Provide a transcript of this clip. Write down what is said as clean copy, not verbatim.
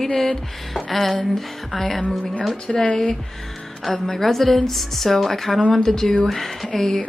And I am moving out today of my residence, so I kind of wanted to do a